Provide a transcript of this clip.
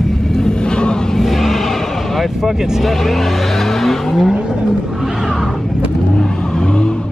Alright, fuck it, step in.